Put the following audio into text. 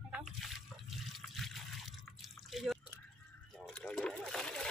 Rồi cho vô đây.